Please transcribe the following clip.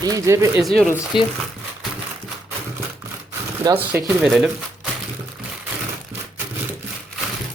İyice bir eziyoruz ki biraz şekil verelim.